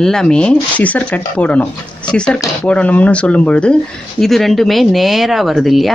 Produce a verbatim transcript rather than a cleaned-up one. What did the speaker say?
எல்லாமே scissor cut போடணும். Scissor cut போடணும்னு சொல்லும் பொழுது இது ரெண்டுமே நேராக வருது இல்லையா?